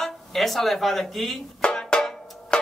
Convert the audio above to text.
Essa levada aqui.